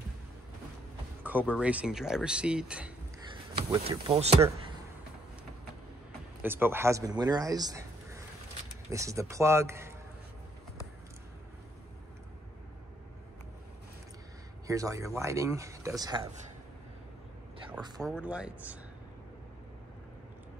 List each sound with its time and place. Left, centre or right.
1.2 s music: centre
1.5 s speech: centre
3.5 s speech: centre
6.4 s speech: centre
14.7 s speech: centre
18.0 s speech: centre